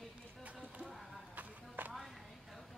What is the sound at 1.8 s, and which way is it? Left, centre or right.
Music, right.